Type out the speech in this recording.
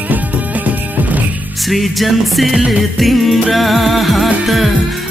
सृजनशील तिम्रा हात।